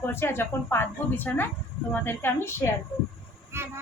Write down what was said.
করছি, আর যখন পাতবো বিছানায় তোমাদেরকে আমি শেয়ার করবো।